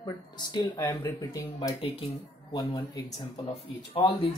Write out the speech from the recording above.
But still I am repeating by taking one example of each. All these.